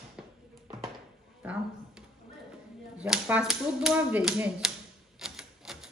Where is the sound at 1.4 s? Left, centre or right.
Centre.